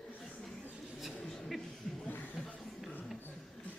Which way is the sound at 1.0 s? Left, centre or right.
Centre.